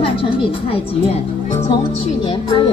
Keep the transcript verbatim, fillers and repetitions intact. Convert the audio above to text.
范成品太极院从去年八月。